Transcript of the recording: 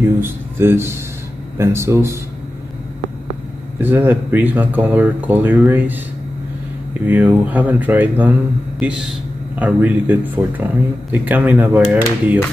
Use these pencils. This is a Prismacolor Col-Erase. If you haven't tried them, these are really good for drawing. They come in a variety of